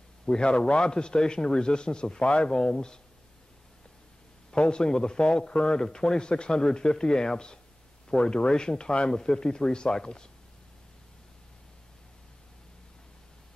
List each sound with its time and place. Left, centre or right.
0.3 s speech: left
4.5 s speech: left